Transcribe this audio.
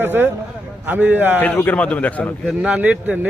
আমি ফেসবুকের মাধ্যমে দেখছেন? না, নেট।